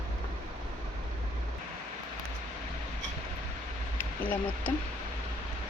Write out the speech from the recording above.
ఇలా మొత్తం.